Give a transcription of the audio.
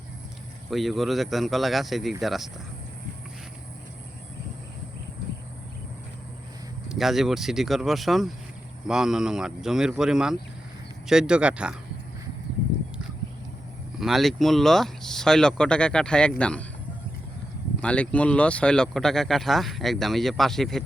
ওই যে গরু দেখতেন কলা গাছ, এই দিক দিয়ে রাস্তা। গাজীপুর সিটি কর্পোরেশন 52 নং ওয়ার্ড। জমির পরিমাণ 14 কাঠা। মালিক মূল্য 6 লক্ষ টাকা কাঠা একদম। মালিক মূল্য 6 লক্ষ টাকা কাঠা একদম। এই যে পাশে।